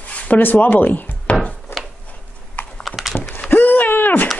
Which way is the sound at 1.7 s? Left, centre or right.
Left.